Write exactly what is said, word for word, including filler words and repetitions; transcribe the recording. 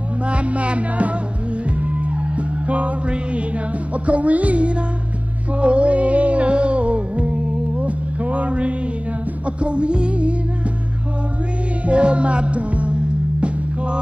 My, my, my. Corina. Oh, Corina. Corina. Oh, Corina. Oh, Corina. Corina. Oh, my darling.